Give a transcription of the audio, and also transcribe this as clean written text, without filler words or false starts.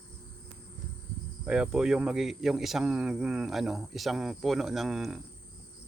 Kaya po yung isang puno ng